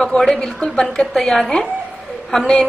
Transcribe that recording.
पकौड़े बिल्कुल बनकर तैयार हैं। हमने।